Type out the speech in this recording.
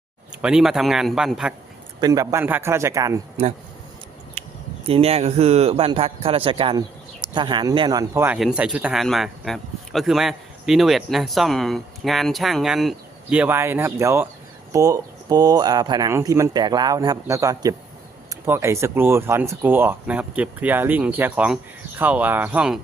วันนี้มาทำงานบ้านพักเป็นแบบบ้านพักข้าราชการนะ ทีเนี้ยก็คือบ้านพักข้าราชการทหารแน่นอน เพราะว่าเห็นใส่ชุดทหารมานะครับ ก็คือมา renovate นะซ่อมงานช่างงาน DIY นะครับ เดี๋ยวโป๊ะผนังที่มันแตกร้าวนะครับ แล้วก็เก็บ พวกไอ้สกรูถอนสกรูออกนะครับ เก็บ clearing เคลียร์ของเข้าห้อง